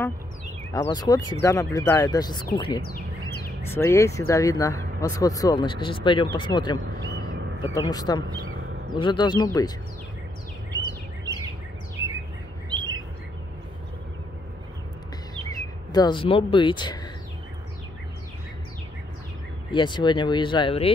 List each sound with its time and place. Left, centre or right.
0.7 s speech: centre
12.6 s bird vocalization: centre
15.9 s speech: centre
19.7 s speech: centre